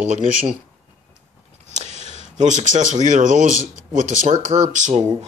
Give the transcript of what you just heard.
Ignition. No success with either of those with the SmartCarb, so